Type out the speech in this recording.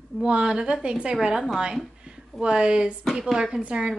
One of the things I read online was people are concerned.